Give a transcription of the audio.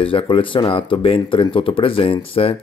Ha collezionato ben 38 presenze.